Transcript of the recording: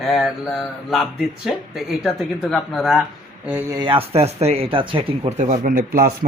লাভ দিচ্ছে। তো এইটাতে কিন্তু আপনারা এই আস্তে আস্তে এটা সেটিং করতে পারবেন, প্লাস।